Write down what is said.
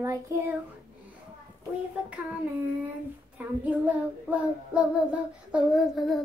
Like you? Leave a comment down below, low, low, low, low, low, low, low, low.